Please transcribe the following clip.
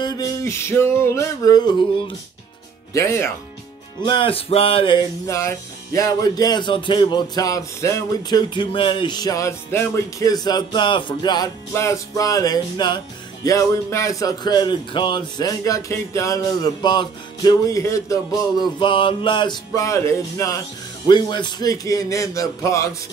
Pretty sure it ruled. Damn. Last Friday night, yeah, we danced on tabletops, and we took too many shots. Then we kissed our thigh, forgot last Friday night. Yeah, we maxed our credit cards and got kicked out of the box till we hit the boulevard last Friday night. We went streaking in the parks.